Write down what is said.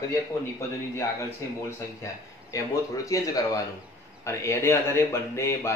કરી શકો, નિપજોની જે આગળ છે મોલ સંખ્યા એમાં થોડો ચેન્જ કરવાનો અને એને આધારે બંને.